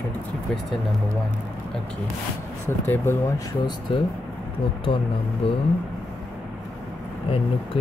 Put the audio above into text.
23, question number 1. Okay, so table 1 shows the proton number and nuclear.